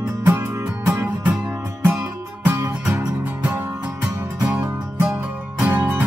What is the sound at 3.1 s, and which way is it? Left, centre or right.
Music, centre.